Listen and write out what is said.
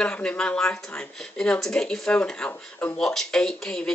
Gonna happen in my lifetime, being able to get your phone out and watch 8K.